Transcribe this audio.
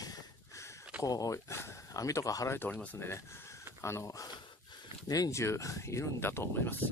こう、網とか張られておりますんでね、年中いるんだと思います。